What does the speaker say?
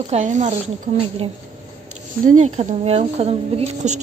Кайни мороженико мегирем. Дуня кадом, ягон кадом биги.